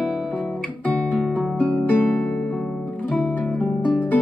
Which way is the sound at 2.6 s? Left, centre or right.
Centre.